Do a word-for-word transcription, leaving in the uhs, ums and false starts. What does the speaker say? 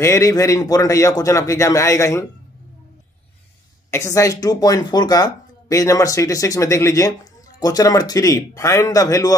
Very very important है, यह question आपके एग्जाम में आएगा ही। Exercise two point four का page number sixty six में देख लीजिए, question number three, find the value.